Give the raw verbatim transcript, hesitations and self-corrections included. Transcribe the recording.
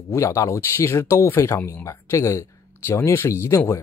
五角大楼其实都非常明白，这个解放军是一定会。